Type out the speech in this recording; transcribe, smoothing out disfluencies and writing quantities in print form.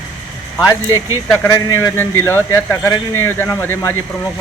आज लेखी तक्रारी निवेदन दिलं. त्या तक्रारी निवेदनामध्ये माझी प्रमुख.